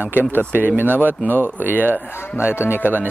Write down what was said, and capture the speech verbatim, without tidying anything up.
Кем-то переименовать, но я на это никогда не.